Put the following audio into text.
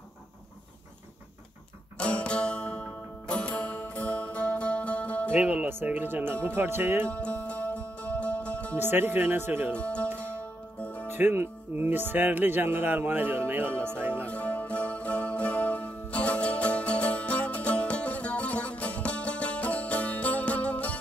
Eyvallah sevgili canlar. Bu parçayı Miseri köyüne söylüyorum. Tüm Miserli canlara armağan ediyorum. Eyvallah, saygılar.